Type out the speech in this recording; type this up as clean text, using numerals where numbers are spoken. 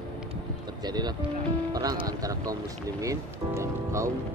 Terjadilah perang antara kaum muslimin dan kaum